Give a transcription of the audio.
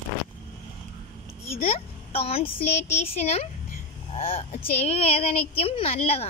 ഇത് ടോൺസിലൈറ്റിസിനും ചെവി വേദനയ്ക്കും നല്ലതാണ്.